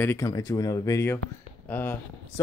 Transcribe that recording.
Eddie coming at you with another video. So